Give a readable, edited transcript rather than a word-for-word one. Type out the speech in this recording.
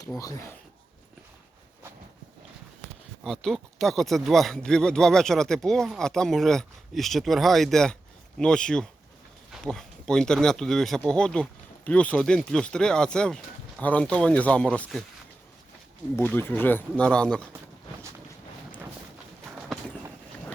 Трохи. А тут так оце два вечора тепло, а там уже із четверга йде ночі, по інтернету дивився погоду, +1, +3, а це гарантовані заморозки будуть вже на ранок.